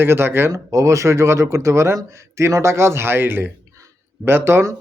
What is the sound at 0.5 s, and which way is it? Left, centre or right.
Speech, right.